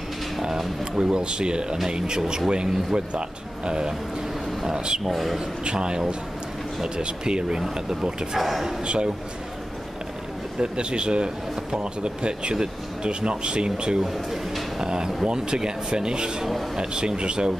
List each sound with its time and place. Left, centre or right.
0.9 s speech: right
1.2 s speech: right
5.0 s a man's voice: centre
5.6 s speech: right
8.4 s a man's voice: centre
8.8 s speech: right
10.6 s speech: right
14.0 s a man's voice: centre
14.8 s speech: right